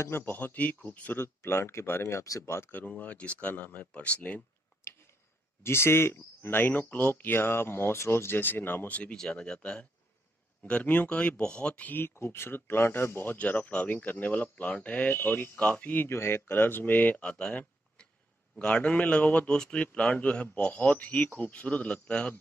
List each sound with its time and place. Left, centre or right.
0.2 s a man's voice: left
1.2 s speech: left
2.7 s a man's voice: left
4.8 s tick-tock: left
5.6 s speech: left
9.1 s a man's voice: centre
11.9 s a man's voice: left
16.1 s speech: left
17.2 s speech: centre
18.0 s a sound: centre
18.6 s a man's voice: centre